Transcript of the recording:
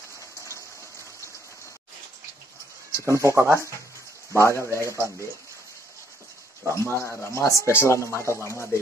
Chicken pakoda బాగా వేగుతుంది. రమా special అన్నమాట, రమాదేవి.